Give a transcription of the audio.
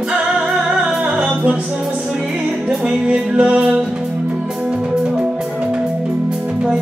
Ah, kon sama sori damay wéet lool.